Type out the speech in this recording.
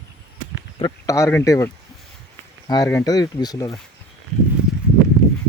Correct 6 ಗಂಟೆ ಇವಾಗ. 6 ಗಂಟೆ ಇಟ್ಟು ಬಿಸಿಲು ಅದ.